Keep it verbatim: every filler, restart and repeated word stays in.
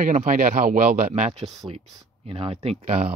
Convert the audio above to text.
We're gonna find out how well that mattress sleeps. You know, I think, um,